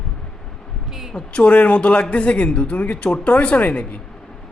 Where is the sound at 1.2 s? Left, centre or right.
Left.